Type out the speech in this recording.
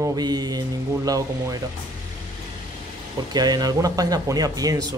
vi en ningún lado cómo era. Porque en algunas páginas ponía pienso.